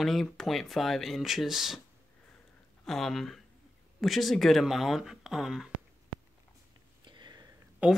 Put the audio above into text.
20.5 inches, which is a good amount.